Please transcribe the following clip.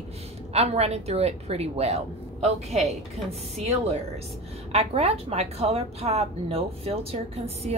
I'm running through it pretty well. Okay, concealers. I grabbed my ColourPop No Filter Concealer.